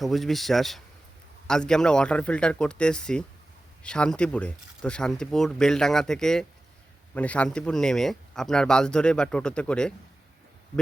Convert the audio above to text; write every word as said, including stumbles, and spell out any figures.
সবুজ বিশ্বাস। আজকে আমরা ওয়াটার ফিল্টার করতে এসেছি শান্তিপুরে। তো শান্তিপুর বেলডাঙ্গা থেকে, মানে শান্তিপুর নেমে আপনার বাস ধরে বা টোটোতে করে।